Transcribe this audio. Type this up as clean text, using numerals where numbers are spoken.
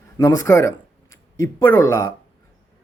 നമസ്കാരം. ഇപ്പോഴുള്ള